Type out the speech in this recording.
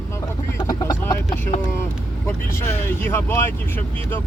Навпаки, типу, знаєте, що побільше гігабайтів, щоб відео.